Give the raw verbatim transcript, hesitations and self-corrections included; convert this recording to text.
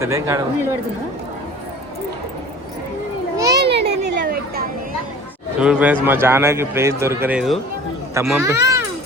అదే కాదు. నేను నిలబెట్టాలి. చూడు ఫ్రెండ్స్, మా జానకి ప్లేస్ దొరకలేదు. తమ్మం.